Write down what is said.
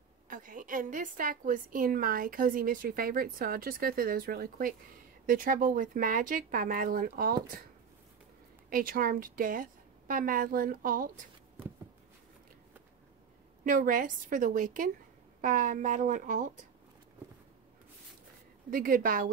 Okay, and this stack was in my Cozy Mystery Favorites, so I'll just go through those really quick. The Trouble with Magic by Madeline Alt. A Charmed Death by Madeline Alt. No Rest for the Wicked by Madeline Alt. The Goodbye